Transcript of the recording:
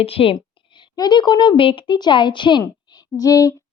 যদি কোনো ব্যক্তি চাইছেন যে।